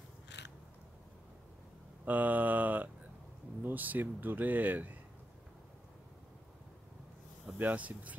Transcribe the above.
Nu simt dureri. Abia simt.